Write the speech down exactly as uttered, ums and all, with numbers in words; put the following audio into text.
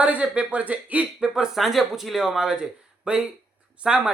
જે પેપર છે એ જ પેપર સાંજે પૂછી લેવામાં આવે છે. ભાઈ, શા માટે?